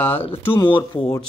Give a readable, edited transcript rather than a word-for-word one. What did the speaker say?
Two more ports.